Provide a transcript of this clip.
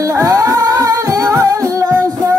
الآل والأصحاب.